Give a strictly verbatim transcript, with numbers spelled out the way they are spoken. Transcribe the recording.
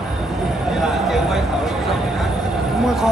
นี่ล่ะเจอมวยเขาต้องซ่อมนะ มวยเขา